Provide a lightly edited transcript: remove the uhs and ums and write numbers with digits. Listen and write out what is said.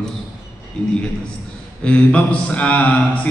Indígenas. Vamos a...